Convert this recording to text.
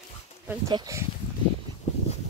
Anteeksi.